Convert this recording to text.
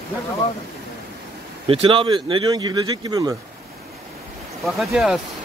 Metin abi ne diyorsun, girilecek gibi mi? Bakacağız.